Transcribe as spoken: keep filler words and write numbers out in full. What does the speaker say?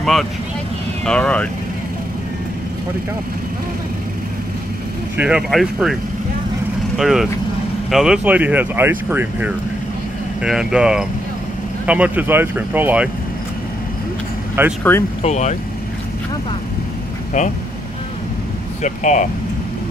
Much. All right. What do you got? She have ice cream. Look at this. Now this lady has ice cream here. And um, how much is ice cream? เท่าไหร่. Ice cream? เท่าไหร่. Huh? สิบห้า.